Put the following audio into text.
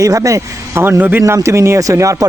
এইভাবে আমার নবীর নাম তুমি নিয়েছো, নেওয়ার পর।